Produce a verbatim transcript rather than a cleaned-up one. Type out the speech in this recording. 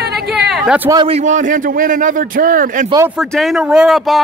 That's why we want him to win another term and vote for Dana Rohrabacher.